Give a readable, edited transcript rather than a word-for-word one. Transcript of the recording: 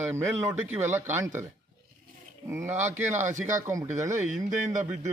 ಮೇಲ್ನೋಟಕ್ಕೆ ಇವೆಲ್ಲ ಕಾಣ್ತದೆ. ಆಕೆನ ಸಿಕ್ಕಾಕೊಂಡ್ಬಿಟ್ಟಿದ್ದಾಳೆ. ಹಿಂದೆಯಿಂದ ಬಿದ್ದಿರೋ.